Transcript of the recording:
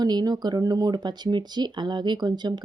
నేను ఒక 2-3 పచ్చిమిర్చి అలాగే కొంచెం.